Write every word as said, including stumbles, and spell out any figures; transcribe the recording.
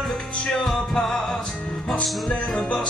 Look at your past, hustling and busting.